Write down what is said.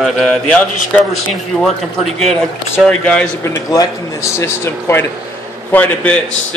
But the algae scrubber seems to be working pretty good. I'm sorry guys, I've been neglecting this system quite a bit.